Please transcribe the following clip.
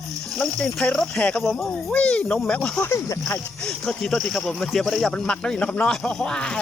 น้องเจนไทยรถแห่ครับผมโอ้ยนมแม่โอ้ยอยากอายโทษทีโทษทีครับผมมันเสียมารยาทมันมักนั่นนี่นะครับเนาะ